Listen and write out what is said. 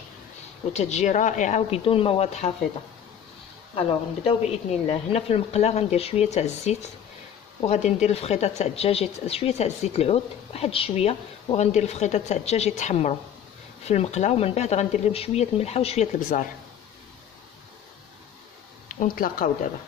وتتجي رائعة وبدون مواد حافظه. Alors نبداو بإذن الله. هنا في المقله غندير شوية تاع الزيت، وغادي ندير الفخيضه تاع الدجاج، شوية تاع الزيت العود واحد شوية، وغندير الفخيضه تاع الدجاج يتحمروا في المقله، ومن بعد غندير لهم شوية الملحة وشوية البزار، ونتلاقاو دابا.